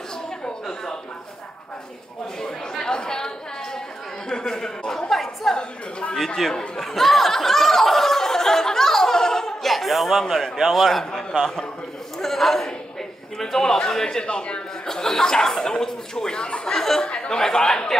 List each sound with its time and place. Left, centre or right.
2.4 s chatter: centre
4.3 s a man's voice: centre
5.1 s a woman's voice: centre
12.2 s a man's voice: centre
14.2 s a man's voice: left
14.9 s a man's voice: centre